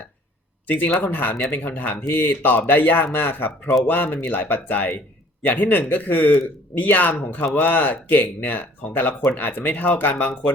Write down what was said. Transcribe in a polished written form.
จริงๆ แล้วคำถามเนี้ยเป็นคำถามที่ตอบได้ยากมากครับ เพราะว่ามันมีหลายปัจจัย อย่างที่หนึ่งก็คือนิยามของคำว่าเก่งเนี่ยของแต่ละคนอาจจะไม่เท่ากันบางคน